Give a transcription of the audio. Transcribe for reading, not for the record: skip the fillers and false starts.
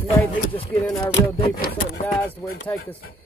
Afraid he'd just get in there real deep or something, guys, where it'd take us.